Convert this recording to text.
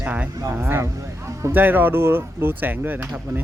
ฉาย ลองแสงด้วย ผมจะให้รอดูแสงด้วยนะครับวันนี้